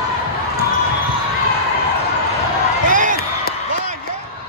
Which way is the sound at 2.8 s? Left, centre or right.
Right.